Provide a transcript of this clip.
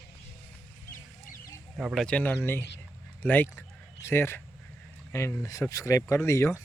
આપણા ચેનલની like, share and subscribe કરી દીજો.